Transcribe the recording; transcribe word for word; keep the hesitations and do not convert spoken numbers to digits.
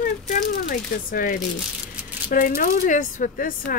I've done one like this already. But I noticed with this one,